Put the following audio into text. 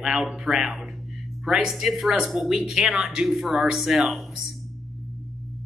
Loud and proud. Christ did for us what we cannot do for ourselves.